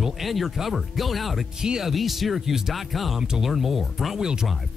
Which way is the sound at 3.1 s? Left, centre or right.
Centre.